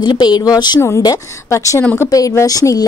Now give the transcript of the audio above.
ഇതിൽ paid version ഉണ്ട്, പക്ഷേ നമുക്ക് പെയ്ഡ് വേർഷൻ ഇല്ല.